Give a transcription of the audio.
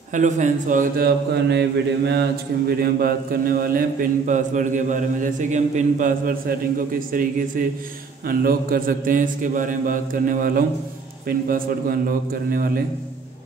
Hello friends, स्वागत है आपका नए वीडियो में। आज के वीडियो में बात करने वाले हैं पिन पासवर्ड के बारे में। जैसे कि हम pin password setting को किस तरीके से अनलॉक कर सकते हैं, इसके बारे में बात करने वाला हूँ। पिन पासवर्ड को अनलॉक करने वाले।